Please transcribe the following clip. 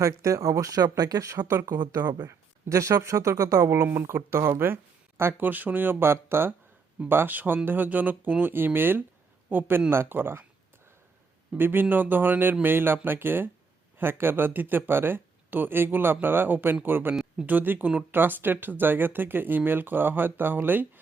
থাকতে অবশ্যই আপনাকে সতর্ক হতে হবে। যেসব সতর্কতা অবলম্বন করতে হবে: আকর্ষণীয় বার্তা বা সন্দেহজনক কোনো ইমেল ওপেন না করা। বিভিন্ন ধরনের মেইল আপনাকে হ্যাকাররা দিতে পারে, তো এগুলো আপনারা ওপেন করবেন। যদি কোনো ট্রাস্টেড জায়গা থেকে ইমেল করা হয় তাহলেই।